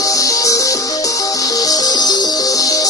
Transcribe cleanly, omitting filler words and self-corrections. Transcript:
(no speech)